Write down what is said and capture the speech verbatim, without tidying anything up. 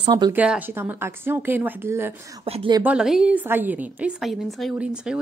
Ensemble كاع شريتها من اكسيون. وكاين واحد ال... واحد les bols غير صغيرين غير صغيرين صغيورين صغيورين.